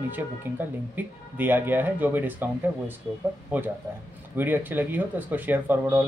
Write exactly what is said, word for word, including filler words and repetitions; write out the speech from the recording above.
नीचे बुकिंग का लिंक भी दिया गया है, जो भी डिस्काउंट है वो इसके ऊपर हो जाता है। वीडियो अच्छी लगी हो तो इसको शेयर, फॉरवर्ड और।